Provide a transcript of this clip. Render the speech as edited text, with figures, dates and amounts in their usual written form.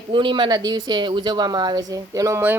પૂર્ણિમાના દિવસે ઉજવવામાં આવે છે. તેનો મહિમા.